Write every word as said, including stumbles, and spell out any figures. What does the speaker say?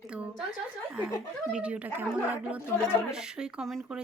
তো ভিডিওটা কেমন লাগলো তোমরা অবশ্যই কমেন্ট করে।